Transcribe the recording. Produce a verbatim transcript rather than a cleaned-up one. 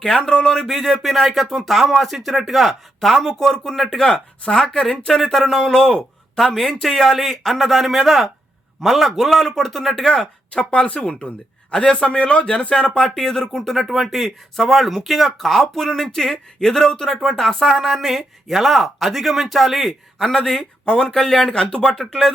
కేంద్రంలోని బీజేపీ నాయకత్వం తాము ఆశించినట్టుగా, తాము కోరుకున్నట్టుగా సహకరించని తరుణంలో తామేం చెయ్యాలి అన్న దాని మీద మళ్ళా గుల్లాలు పడుతున్నట్టుగా చెప్పాల్సి ఉంటుంది. అదే సమయంలో జనసేన పార్టీ ఎదుర్కొంటున్నటువంటి సవాళ్ళు, ముఖ్యంగా కాపుల నుంచి ఎదురవుతున్నటువంటి అసహనాన్ని ఎలా అధిగమించాలి అన్నది పవన్ కళ్యాణ్కి అంతుపట్టట్లేదు.